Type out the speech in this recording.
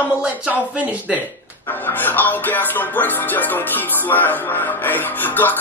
I'ma let y'all finish that. All gas, no brakes, we just gon' keep sliding. Hey, Glock.